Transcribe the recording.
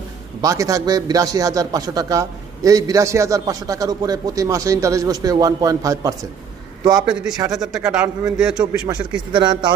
বাকি থাকবে 82,500 টাকা। এই 82,500 টাকার উপরে প্রতি মাসে ইন্টারেস্ট বসবে 1.5%। তো আপনি যদি 60,000 টাকা ডাউন পেমেন্ট দিয়ে 24 মাসের কিস্তিতে নেন, তাহলে।